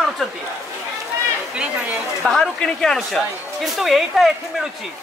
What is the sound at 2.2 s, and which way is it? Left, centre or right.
A man's voice, centre.